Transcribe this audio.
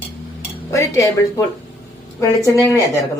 1 table spoon വെളിച്ചെണ്ണ ഞാൻ ചേർക്കുന്നത്.